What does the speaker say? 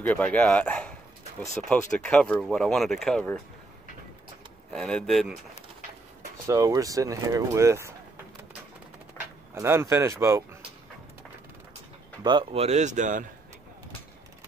Grip I got was supposed to cover what I wanted to cover, and it didn't. So we're sitting here with an unfinished boat. But what is done